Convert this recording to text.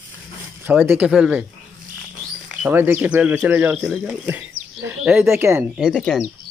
সবাই দেখে ফেলবে, সবাই দেখে ফেলবে, চলে যাও চলে যাও। এই দেখেন, এই দেখেন।